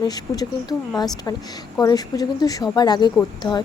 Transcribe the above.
গণেশ পুজো কিন্তু মাস্ট, মানে গণেশ পুজো কিন্তু সবার আগে করতে হয়।